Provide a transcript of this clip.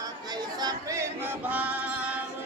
कैसा प्रेम भाव.